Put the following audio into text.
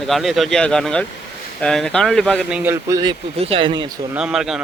இந்த காணொலியை தொடர்ச்சியாக காணுங்கள். இந்த காணொலி பார்க்குற நீங்கள் புதுசாக இருந்தீங்கன்னு சொன்னால் மறக்காம.